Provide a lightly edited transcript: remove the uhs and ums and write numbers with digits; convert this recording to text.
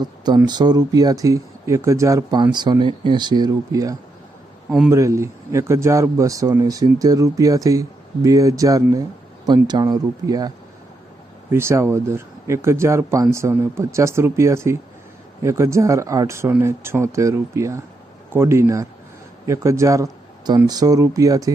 300 રૂપિયાથી 1580 રૂપિયા. અમરેલી 1270 રૂપિયાથી 2095 રૂપિયા. વિસાવદર 1550 રૂપિયાથી 1876 રૂપિયા. કોડીનાર 1300 રૂપિયાથી.